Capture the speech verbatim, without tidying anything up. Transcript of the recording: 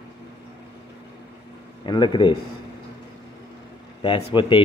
And look at this. That's what they